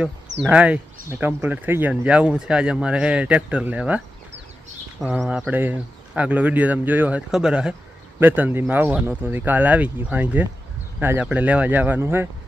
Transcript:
નાય ને કમ્પ્લીટ થઈ ગયા ને જવું છે આજે અમારે ટ્રેક્ટર લેવા. આપણે આગલો વિડીયો તમે જોયો હોય તો ખબર હશે, 2-3 દીમાં આવવાનો હતો, કાલ આવી ગયું સાંજે. આજે આપણે લેવા જવાનું છે.